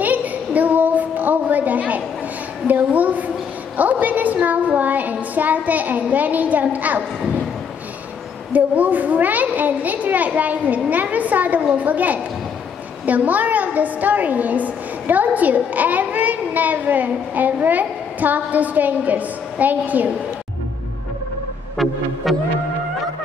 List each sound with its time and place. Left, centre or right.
0.0 s a sound: right
3.7 s child singing: right
8.5 s a woman's voice: right
22.2 s music: centre